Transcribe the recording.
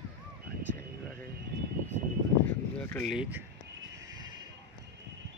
আচ্ছা, এবারে সুন্দর একটা লেক।